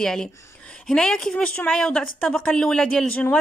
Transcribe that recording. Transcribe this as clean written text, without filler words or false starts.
ديالي. هنايا كيف ما شفتوا معايا وضعت الطبقة الأولى ديال الجنواز.